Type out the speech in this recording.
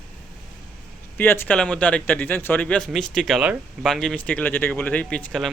পেঁয়াজ কালার মধ্যে আরেকটা ডিজাইন, সরি পিঁয়াজ মিষ্টি কালার, বাঙ্গি মিষ্টি কালার যেটাকে বলে থাকি, পিচ কালার।